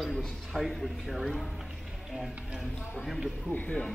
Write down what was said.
Was tight with Kerry, and for him to poof him.